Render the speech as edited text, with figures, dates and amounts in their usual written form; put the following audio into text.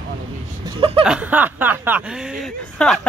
On a leash.